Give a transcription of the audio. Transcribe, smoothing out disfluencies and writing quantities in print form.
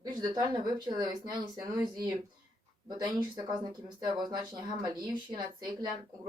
Більш детально вивчили весняні синузії ботанічні заказники місцевого значення Гамаліївщина, Цикля.